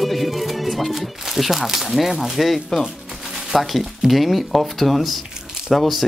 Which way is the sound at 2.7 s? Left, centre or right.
Centre.